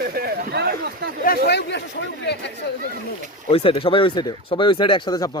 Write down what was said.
ওই সাইডে সবাই, ওই সাইডে সবাই, ওই সাইডে একসাথে ছাপ।